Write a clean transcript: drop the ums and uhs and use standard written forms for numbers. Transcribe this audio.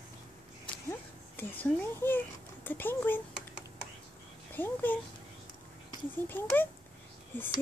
This one right here. It's a penguin. Penguin. Do you see penguin? This